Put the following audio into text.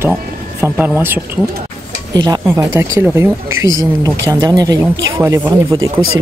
Enfin pas loin surtout. Et là, on va attaquer le rayon cuisine. Donc il y a un dernier rayon qu'il faut aller voir niveau déco, c'est